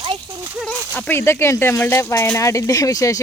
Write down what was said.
അപ്പോൾ ഇതൊക്കെയുണ്ട് നമ്മളുടെ വയനാടിന്റെ വിശേഷം.